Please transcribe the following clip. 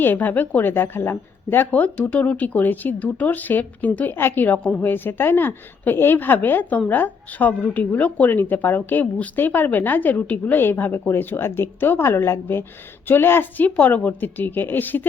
এইভাবে করে দেখালাম। দেখো দুটো রুটি করেছি, দুটোর শেপ কিন্তু একই রকম হয়েছে, তাই না? তো এইভাবে তোমরা সব রুটিগুলো করে নিতে পারো, কেউ বুঝতেই পারবে না যে রুটিগুলো এইভাবে করেছো, আর দেখতেও ভালো লাগবে। চলে আসছি পরবর্তী ট্রিকে। এই শীতের